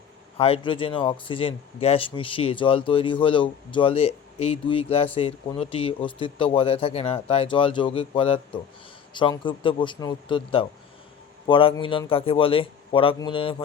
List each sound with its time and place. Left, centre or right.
0.3 s speech: left